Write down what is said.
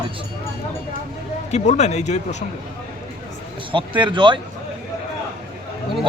দিচ্ছি। কি বলবেন এই জয় প্রসঙ্গে? সত্যের জয়।